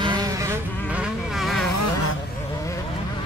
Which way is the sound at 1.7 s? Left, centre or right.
Left.